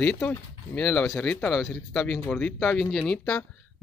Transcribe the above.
Y miren la becerrita está bien gordita, bien llenita.